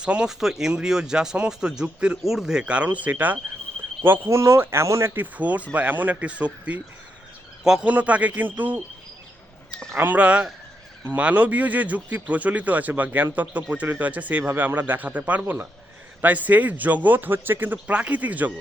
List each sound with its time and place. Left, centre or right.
0.0 s speech: centre; by 4.3 s right
4.3 s speech: right
5.1 s a man's voice: right
7.9 s speech: right
10.0 s speech: right